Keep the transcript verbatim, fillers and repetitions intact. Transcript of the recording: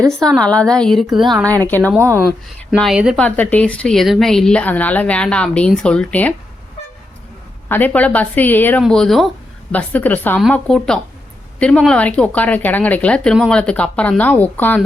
பெருசாக நல்லா தான் இருக்குது. ஆனால் எனக்கு என்னமோ நான் எதிர்பார்த்த டேஸ்ட்டு எதுவுமே இல்லை. அதனால் வேண்டாம் அப்படின்னு சொல்லிட்டேன். அதே போல் பஸ்ஸு ஏறும்போதும் பஸ்ஸுக்கு செம்ம கூட்டம். திருமங்கலம் வரைக்கும் உட்கார இடம் கிடைக்கல. திருமங்கலத்துக்கு அப்புறம் தான் உட்காந்து.